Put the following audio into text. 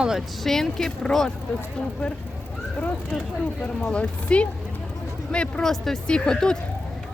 Молодчинки, просто супер. Просто супер молодці. Ми просто всіх отут.